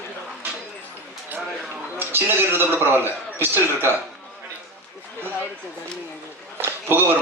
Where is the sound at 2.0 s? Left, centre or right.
Right.